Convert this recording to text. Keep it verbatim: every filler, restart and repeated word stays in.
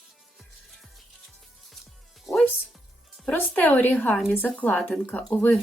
Ось просте орігамі закладинка у вигляді.